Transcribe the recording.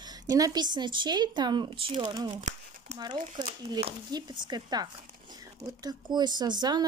Не написано, чей там, чье, ну, Марокко или египетское. Так, вот такой сазан.